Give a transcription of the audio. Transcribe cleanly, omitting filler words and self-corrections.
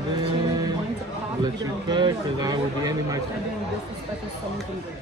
Let you cut, because I will be ending my turn. And then this is special summon from.